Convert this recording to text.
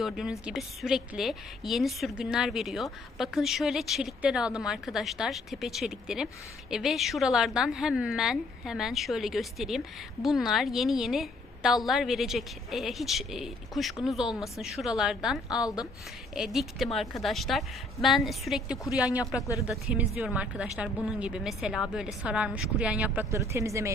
Gördüğünüz gibi sürekli yeni sürgünler veriyor. Bakın şöyle çelikler aldım arkadaşlar. Tepe çelikleri. Ve şuralardan hemen hemen şöyle göstereyim. Bunlar yeni yeni dallar verecek. Hiç kuşkunuz olmasın. Şuralardan aldım. Diktim arkadaşlar. Ben sürekli kuruyan yaprakları da temizliyorum arkadaşlar. Bunun gibi mesela böyle sararmış kuruyan yaprakları temizlemeye